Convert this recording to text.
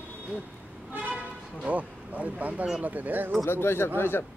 हो, अलिक बान्ता गर्ला त्यसले। ल जोइ साहब, जोइ साहब।